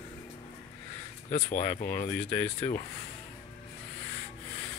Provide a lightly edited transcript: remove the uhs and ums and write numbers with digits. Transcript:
This will happen one of these days too.